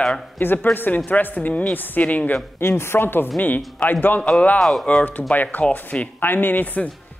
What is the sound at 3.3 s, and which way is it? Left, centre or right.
Speech, left.